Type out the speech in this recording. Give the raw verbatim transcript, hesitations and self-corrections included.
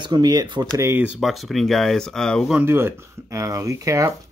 That's gonna be it for today's box opening, guys. Uh, we're gonna do a uh, recap.